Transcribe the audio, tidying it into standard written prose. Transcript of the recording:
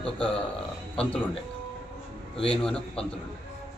ఒక పంతులు ఉండే, వేణు అని ఒక పంతులు ఉండే.